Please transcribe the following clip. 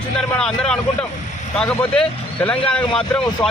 వచ్చిందని మనం అందరం అనుకుంటాం. కాకపోతే తెలంగాణకు మాత్రం.